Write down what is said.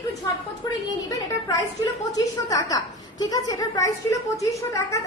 একটু ঝটপট করে নিয়ে নেবেন। এটার প্রাইস ছিল 2500 টাকা, ঠিক আছে? এটার প্রাইস ছিল 2500 টাকা।